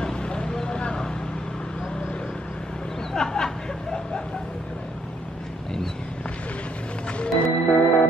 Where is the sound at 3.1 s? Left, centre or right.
Centre.